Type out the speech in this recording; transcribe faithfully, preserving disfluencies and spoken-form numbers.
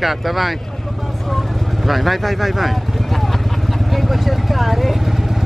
Carta, vai. Vai, vai, vai, vai, vai. Vengo a cercare.